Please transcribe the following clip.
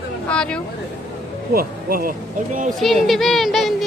ആരു? വാ വാ വാ. കിണ്ടി വേണ്ട.